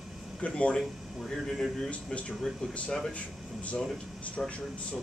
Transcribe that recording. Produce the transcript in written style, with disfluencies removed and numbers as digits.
Good morning. We're here to introduce Mr. Rick Lukasevich from Zonit Structured